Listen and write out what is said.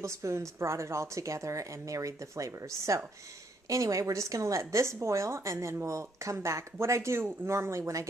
Tablespoons brought it all together and married the flavors. So anyway, we're just going to let this boil and then we'll come back. What I do normally when I